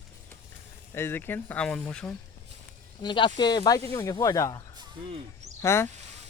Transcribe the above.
এই দেখেন আমন মৌসুম। আপনি কি আজকে বাড়িতে নিবেন পয়ডা? হ্যাঁ।